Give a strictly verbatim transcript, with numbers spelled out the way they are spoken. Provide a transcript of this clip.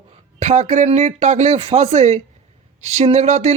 ठाकरेंनी टाकले फासे. शिंदेगटातील.